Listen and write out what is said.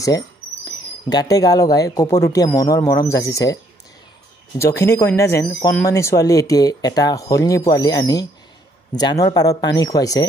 গাতে গা লগাই কপৌ দুটিয়ে মনৰ মৰম যাচিছে। যখিনী কন্যা যেন কণমানি ছোৱালী এটিয়ে এটা হৰিণী পোৱালি আনি জানৰ পাৰত পানী খুৱাইছে।